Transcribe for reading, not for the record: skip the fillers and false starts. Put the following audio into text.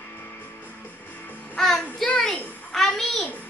I'm dirty. I'm mean.